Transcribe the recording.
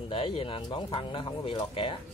Để gì nè, bón phân nó không có bị lọt kẽ.